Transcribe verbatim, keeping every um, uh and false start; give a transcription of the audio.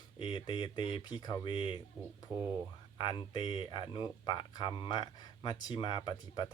เอเตเต ภิกขเว อุโภ อันเต อนุปะคัมมะ มัชฌิมาปฏิป